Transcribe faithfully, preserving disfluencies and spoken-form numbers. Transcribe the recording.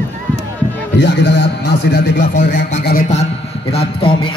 Ya, kita lihat masih dari bola voli Riang Panggawetan. Kita Tommy.